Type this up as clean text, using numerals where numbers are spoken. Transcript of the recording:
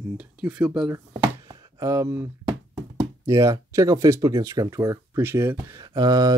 Do you feel better? Yeah, check out Facebook, Instagram, Twitter. Appreciate it.